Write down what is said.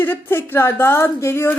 Tekrardan geliyorum.